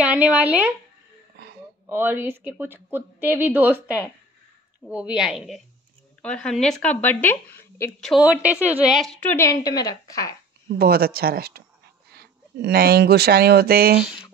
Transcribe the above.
आने वाले हैं और इसके कुछ कुत्ते भी दोस्त हैं, वो भी आएंगे। और हमने इसका बर्थडे एक छोटे से रेस्टोरेंट में रखा है। बहुत अच्छा रेस्टोरेंट। नहीं गुस्सा नहीं होते।